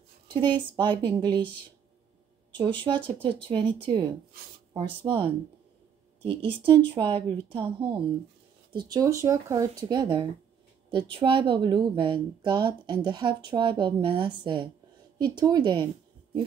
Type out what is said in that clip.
Today's Bible English, Joshua chapter 22, verse 1. The eastern tribe returned home. The Joshua called together the tribe of Reuben, Gad, and the half tribe of Manasseh. He told them, "You